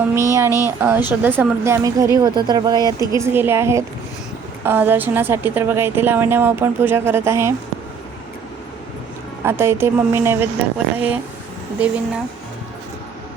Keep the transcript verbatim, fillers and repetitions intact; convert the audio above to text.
मी आणि अ, श्रद्धा समृद्धी आम्ही घरी होतो. तर बघा, या तिघीच गेल्या आहेत अ, दर्शनासाठी. तर बघा, इथे लावण्या माऊ पण पूजा करत आहे. आता इथे मम्मी नैवेद्य दाखवत आहे देवींना.